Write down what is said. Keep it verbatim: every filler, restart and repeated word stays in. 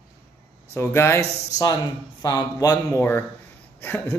So guys, son found one more.